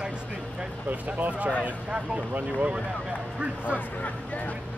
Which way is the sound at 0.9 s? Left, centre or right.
Right.